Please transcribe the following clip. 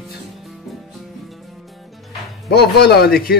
Bon voilà l'équipe.